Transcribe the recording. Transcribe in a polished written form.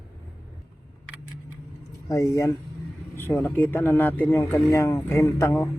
Ayan. So nakita na natin yung kanyang kahimtang, oh.